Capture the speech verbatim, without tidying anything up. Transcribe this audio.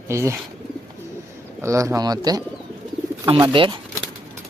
এই যে আল্লাহর রহমতে আমাদের।